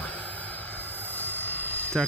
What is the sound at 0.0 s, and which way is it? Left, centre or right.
Vehicle, left.